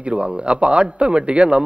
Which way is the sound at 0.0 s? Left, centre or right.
Right.